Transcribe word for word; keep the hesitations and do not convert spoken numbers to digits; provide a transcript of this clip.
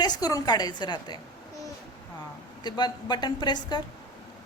Press करून काढायचं राहतंय. हां, ते ब बटन प्रेस कर.